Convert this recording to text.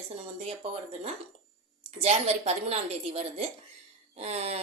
வந்து எப்போ வருதுன்னா ஜான்வரி 13ஆம் தேதி வருது.